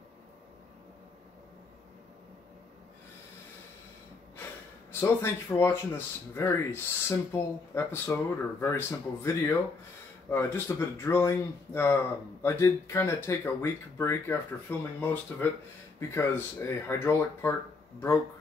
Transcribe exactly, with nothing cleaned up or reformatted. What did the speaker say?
So thank you for watching this very simple episode or very simple video. Uh, just a bit of drilling. Um, I did kind of take a week break after filming most of it because a hydraulic part broke.